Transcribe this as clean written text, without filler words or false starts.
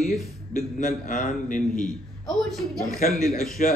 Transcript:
بدنا الآن ننهيه. أول شيء بدي نخلي الأشياء.